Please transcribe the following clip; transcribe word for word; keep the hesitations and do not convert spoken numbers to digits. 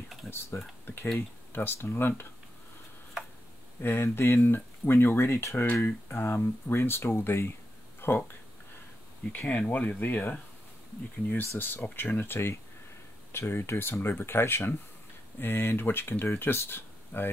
That's the, the key, dust and lint. And then when you're ready to um, reinstall the hook, you can, while you're there, you can use this opportunity to do some lubrication. And what you can do, just a